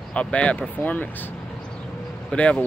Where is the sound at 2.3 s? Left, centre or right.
Centre.